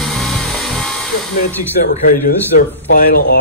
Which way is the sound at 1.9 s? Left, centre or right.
Left.